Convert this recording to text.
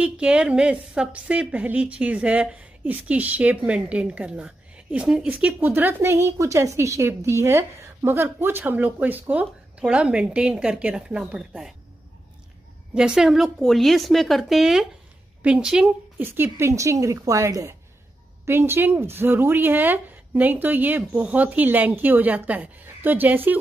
Care में सबसे पहली चीज़ है इसकी शेप मेंटेन करना। इसकी कुदरत ने ही कुछ ऐसी शेप दी है, मगर कुछ हम लोग को इसको थोड़ा मेंटेन करके रखना पड़ता है। जैसे हम लोग कोलियस में करते हैं पिंचिंग, इसकी पिंचिंग रिक्वायर्ड है, पिंचिंग ज़रूरी है, नहीं तो ये बहुत ही लैंकी हो जाता है। तो जैसी